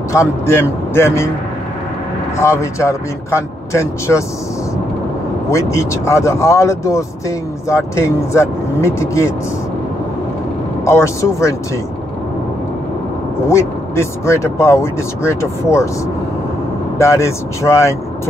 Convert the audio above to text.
Condemning of each other, being contentious with each other. All of those things are things that mitigates our sovereignty with this greater power, with this greater force that is trying to